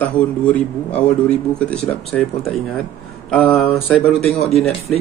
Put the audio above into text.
Tahun 2000, awal 2000 ke tak silap, saya pun tak ingat. Saya baru tengok di Netflix.